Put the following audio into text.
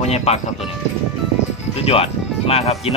พ่อใหญ่ปักครับตัวนี้ สุดยอดมากครับ กิน